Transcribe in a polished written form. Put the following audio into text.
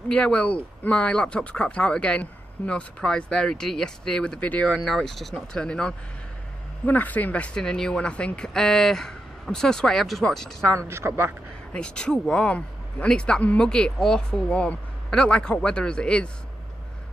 Yeah, well, my laptop's crapped out again. No surprise there. It did it yesterday with the video and now it's just not turning on. I'm gonna have to invest in a new one, I think. I'm so sweaty. I've just walked into town, I've just got back and it's too warm. And it's that muggy, awful warm. I don't like hot weather as it is.